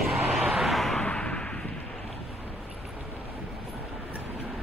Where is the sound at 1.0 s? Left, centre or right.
Left.